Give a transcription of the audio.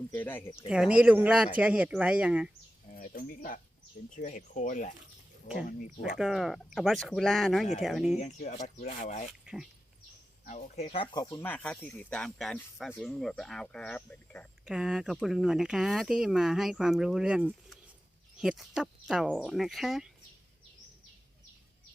จะได้เห็ด แถวนี้ลุงราดเชื้อเห็ดไว้ยังอ่ะ เออตรงนี้ก็เป็นเชื้อเห็ดโคนแหละเพราะว่ามันมีปลวก แล้วก็อวัสคูล่าเนาะอยู่แถวนี้ เลี้ยงเชื้ออบัสคูล่าไว้ ค่ะ เอาโอเคครับ ขอบคุณมากครับที่ติดตามการบ้านสวนลุงหนวดประอาวครับสวัสดีครับ ค่ะขอบคุณลุงหนวดนะคะ ที่มาให้ความรู้เรื่องเห็ดตับเต่านะคะ